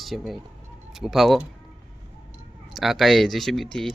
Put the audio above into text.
ગુફાઓ. આ કાંઈ જેસીબીથી.